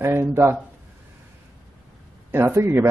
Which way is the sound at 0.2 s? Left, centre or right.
Right.